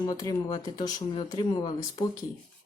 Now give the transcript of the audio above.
Отримувати те, що ми отримували, спокій.